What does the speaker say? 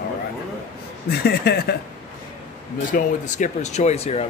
All right. I'm just going with the skipper's choice here.